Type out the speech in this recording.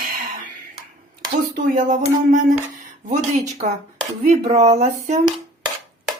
Постояла вона в мене, водичка вібралася.